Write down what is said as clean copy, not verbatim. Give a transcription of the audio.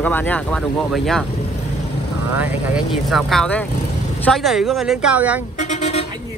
Các bạn nhá, các bạn ủng hộ mình nhá. Đấy, anh nhìn sao cao thế. Sao anh đẩy gương này lên cao vậy anh? Anh nhìn.